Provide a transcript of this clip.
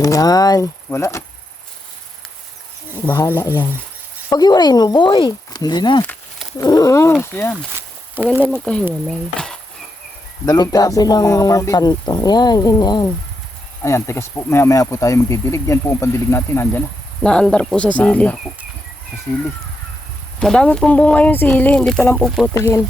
Yan. Wala. Bahala yan. Paghiwalayin mo, boy. Hindi na. Mm. Ayos yan. Maganda magkahiwalay. Dalawang piraso po mga Kabilang kaparmbin. kanto. Yan, ganyan. Ayan, tigas po. Maya maya po tayo magdidilig. Yan po ang pandilig natin. Nandyan na. Naandar po sa sili. Naandar po. Sa sili. Madami pong bunga yung sili. Hindi pa lang puputuhin.